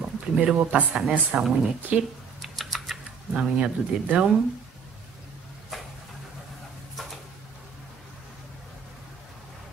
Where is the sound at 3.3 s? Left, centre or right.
Right.